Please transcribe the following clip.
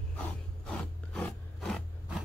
(no speech)